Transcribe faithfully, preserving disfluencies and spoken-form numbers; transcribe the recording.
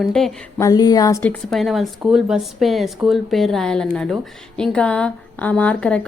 ఉంటే మళ్ళీ ఆ స్టిక్స్ పైన వాళ్ళ school bus pay school పేరు రాయాలన్నాడు. ఇంకా ఆ మార్కర్.